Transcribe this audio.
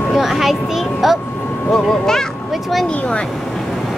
You want Hi-C? Oh. Whoa, whoa, whoa. Which one do you want?